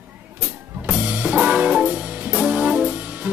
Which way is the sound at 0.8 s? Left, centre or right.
Right.